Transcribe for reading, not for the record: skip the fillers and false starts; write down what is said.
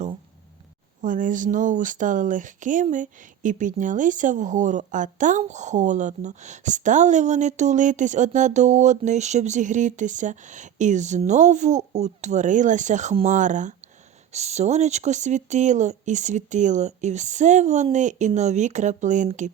Вони знову стали легкими і піднялися вгору, а там холодно. Стали вони тулитись одна до одної, щоб зігрітися, і знову утворилася хмара. Сонечко світило і світило, і все вони і нові краплинки.